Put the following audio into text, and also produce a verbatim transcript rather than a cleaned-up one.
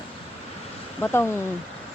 บ่ต้อง